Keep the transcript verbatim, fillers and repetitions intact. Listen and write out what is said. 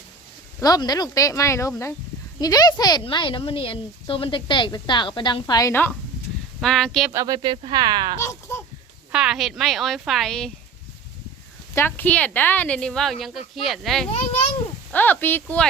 ล่มได้ลูกเตะไม้ล่มได้ นี่ได้เศษไม้นะมันนี่อันตัวมันแตกๆแตกๆเอาไปดังไฟเนาะ มาเก็บเอาไปไปผ่า ผ่าเห็ดไม้อ้อยไฟ จักเครียดได้ในนี่ว่ายังก็เครียดได้ เออ ปีกล้วย